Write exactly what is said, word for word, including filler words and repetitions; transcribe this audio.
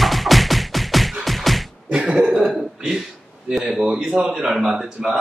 이, 예, 뭐 이사 온 지는 얼마 안 됐지만.